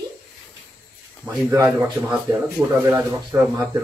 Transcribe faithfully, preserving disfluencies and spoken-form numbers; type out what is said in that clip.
Mahinda Rajapaksa මහත්තයාටත් Gotabaya Rajapaksa මහත්තයාටත්.